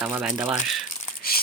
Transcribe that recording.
Ama bende var.